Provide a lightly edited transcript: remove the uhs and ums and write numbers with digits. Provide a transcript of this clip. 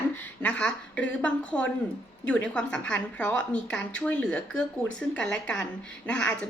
นะคะ หรือบางคนอยู่ในความสัมพันธ์เพราะมีการช่วยเหลือเกื้อกูลซึ่งกันและกันนะคะอาจจะ